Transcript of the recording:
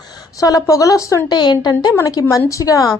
so అలా పొగలు వస్తుంటే ఏంటంటే మనకి మంచిగా